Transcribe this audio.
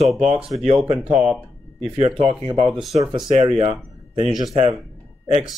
So box with the open top, if you're talking about the surface area, then you just have x.